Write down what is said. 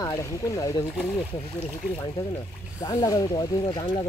এটা পুকুর না, এটা পুকুর নিয়ে একটা পুকুরে পানি থাকে না, ধান লাগাবে তো, হয়তো ধান লাগাবে।